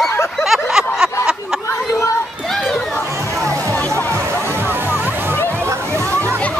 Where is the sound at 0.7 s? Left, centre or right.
Centre.